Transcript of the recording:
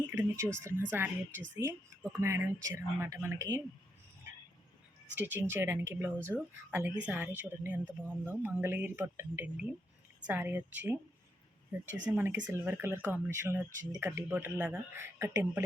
ఇక్కడ మీరు చూస్తున్న శారీ వచ్చేసి ఒక మేడం ఇచ్చారనమాట మనకి స్టిచ్చింగ్ చేయడానికి బ్లౌజు. అలాగే శారీ చూడండి ఎంత బాగుందో, మంగళగిరి పట్టు అంటండి శారీ వచ్చి. ఇది వచ్చేసి మనకి సిల్వర్ కలర్ కాంబినేషన్లో వచ్చింది, కడ్డీ బోర్డర్ లాగా. ఇక్కడ టెంపుల్.